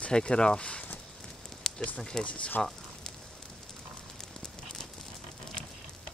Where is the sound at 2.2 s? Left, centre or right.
Left.